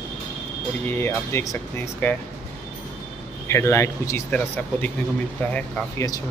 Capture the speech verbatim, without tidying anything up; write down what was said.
और ये आप देख सकते हैं इसका हेडलाइट कुछ इस तरह से आपको देखने को मिलता है, काफ़ी अच्छा।